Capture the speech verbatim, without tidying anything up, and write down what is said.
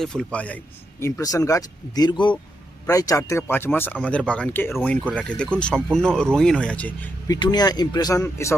ফুল পাওয়া যায়। ইমপ্রেশন গাছ দীর্ঘ প্রায় চার থেকে পাঁচ মাস আমাদের বাগানকে রঙিন করে রাখে। দেখুন, সম্পূর্ণ রঙিন হয়ে আছে। পিটুনিয়া ইমপ্রেশন এসব।